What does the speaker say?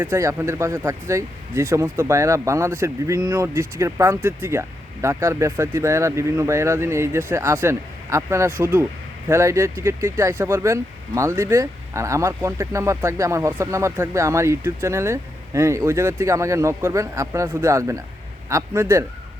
চাই, আপনাদের পাশে থাকতে চাই। যে সমস্ত ভাইয়েরা বাংলাদেশের বিভিন্ন ডিস্ট্রিক্টের প্রান্তের থেকে ঢাকার ব্যবসায়ী ভাইয়েরা, বিভিন্ন ভাইয়েরা যিনি এই দেশে আসেন, আপনারা শুধু ফ্লাইটের টিকিট কেটে আইসা পড়বেন মালদ্বীপে। আর আমার কন্ট্যাক্ট নাম্বার থাকবে, আমার হোয়াটসঅ্যাপ নাম্বার থাকবে আমার ইউটিউব চ্যানেলে, হ্যাঁ, ওই জায়গা থেকে আমাকে নক করবেন, আপনারা শুধু আসবেন। আপনাদের।